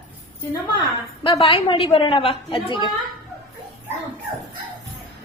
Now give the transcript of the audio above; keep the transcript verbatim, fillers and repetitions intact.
ಚಿನ್ನಮ್ಮ. ಬಾ, ಬಾಯ್ ಮಾಡಿ ಬರೋಣ ಬಾ ಅಜ್ಜಿಗೆ.